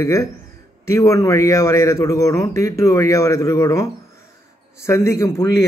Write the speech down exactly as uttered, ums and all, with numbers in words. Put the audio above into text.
D one வழியாக வரைகிற தொடுகோடும் D two வழியாக வரைகிற தொடுகோடும் சந்திக்கும் புள்ளி.